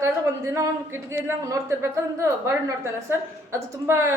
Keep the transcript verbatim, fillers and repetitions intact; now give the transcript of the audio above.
ಒಂದು ದಿನ ಒಂದು ಕಿಟಕಿಯಿಂದ ನೋಡ್ತಿರ್ಬೇಕಾದ್ರೆ ಒಂದು ಬರ್ಡ್ ನೋಡ್ತಾನೆ ಸರ್. ಅದು ತುಂಬ.